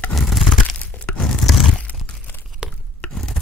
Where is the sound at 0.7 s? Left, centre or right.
Left.